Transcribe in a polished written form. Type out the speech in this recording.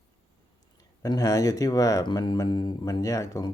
ปัญหาอยู่ที่ว่ามันยากตรง